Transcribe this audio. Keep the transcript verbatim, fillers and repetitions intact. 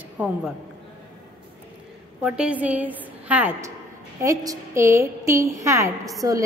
Homework. What is this? Hat. H A T, hat. So.